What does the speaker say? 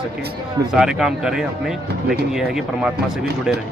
सकें, सारे काम करें अपने, लेकिन यह है कि परमात्मा से भी जुड़े रहें।